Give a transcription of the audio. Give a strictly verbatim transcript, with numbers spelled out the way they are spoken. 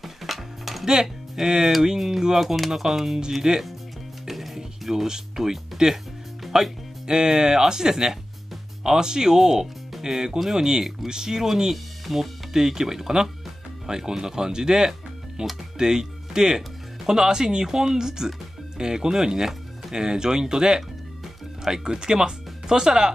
で、えー、ウィングはこんな感じで、えー、移動しといて、はい、えー、足ですね。足を、えー、このように後ろに持っていけばいいのかな。はい、こんな感じで持っていって、この足にほんずつ、えー、このようにね、えー、ジョイントで、はい、くっつけます。そしたら、